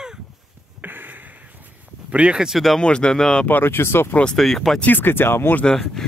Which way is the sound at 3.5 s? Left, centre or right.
Left.